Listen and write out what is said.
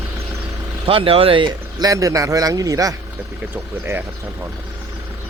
ท่อนเดี๋ยวเลยแล่นเดินหน้าถอยหลังอยู่นี่นะเดี๋ยวปิดกระจกเปิดแอร์ครับช่างทอนครับ